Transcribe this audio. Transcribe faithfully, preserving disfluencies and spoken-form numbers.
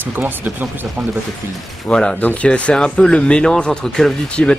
Commence de plus en plus à prendre de Battlefield. Voilà, donc euh, c'est un peu le mélange entre Call of Duty et